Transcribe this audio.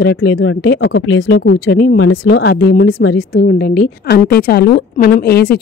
కుదరట్లేదు అంటే ఒక ప్లేస్లో కూర్చొని మనసులో ఆ దేవుణ్ణి స్మరిస్తూ ఉండండి, అంతే చాలు. మనం ఏ